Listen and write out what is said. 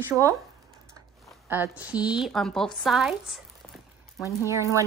Usual, a key on both sides, one here and one